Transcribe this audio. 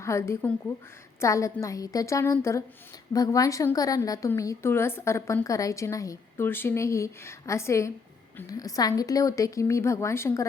हळदी कुंकू चालत नाही. त्याच्यानंतर भगवान शंकरांना तुम्ही तुळस अर्पण करायची नाही. तुळशीनेही असे सांगितले होते की मी भगवान शंकर.